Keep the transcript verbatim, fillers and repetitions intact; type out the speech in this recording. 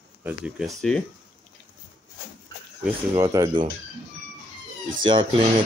As you can see, this is what I do. You see how clean it